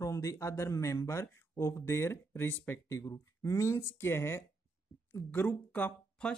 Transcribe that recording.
from the other member of their respective group. Means क्या है, group का